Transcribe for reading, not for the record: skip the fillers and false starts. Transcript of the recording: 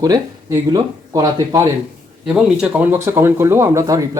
করে এইগুলো করাতে পারেন এবং নিচে কমেন্ট বক্সে কমেন্ট করলেও আমরা তার রিপ্লাই।